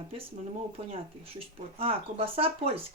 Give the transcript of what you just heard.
Написано, не можу поняти. Щось по... А, ковбаса польська.